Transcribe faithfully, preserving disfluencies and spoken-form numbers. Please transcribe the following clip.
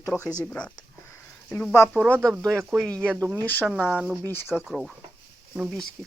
Трохи зібрати. Люба порода, до якої є домішана нубійська кров. Нубійські.